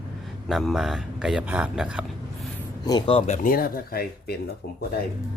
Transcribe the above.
นำมากายภาพนะครับ นี่ก็แบบนี้นะถ้าใครเป็นเนาะผมก็ได้